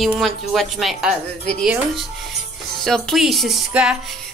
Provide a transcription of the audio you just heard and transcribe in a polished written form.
You want to watch my other videos, so please subscribe.